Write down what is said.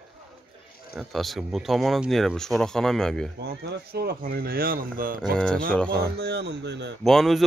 Tashkent bu tomoni nere bu? Sho'raxonami bu yer? Bu taraf Sho'raxona yine yanında. Sho'raxona. Yanında yanında yine. Bu an o'zi.